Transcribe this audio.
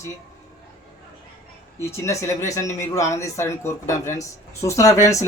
ఈ చిన్న సెలబ్రేషన్ని మీరు కూడా ఆనందిస్తారని కోరుకుంటాను ఫ్రెండ్స్. చూస్తున్నారు ఫ్రెండ్స్.